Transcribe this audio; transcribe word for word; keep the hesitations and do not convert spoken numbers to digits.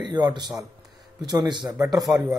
You have to solve which one is better for your.